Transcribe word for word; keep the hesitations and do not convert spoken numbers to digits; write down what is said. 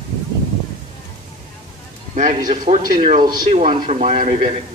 Maggie's a fourteen-year-old C one from Miami.